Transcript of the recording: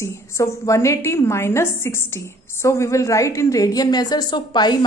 So 180 minus 60. So we will write in radian measure. So pi.